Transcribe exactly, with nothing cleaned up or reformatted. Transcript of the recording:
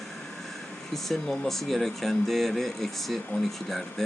Hissenin olması gereken değeri eksi on ikilerde.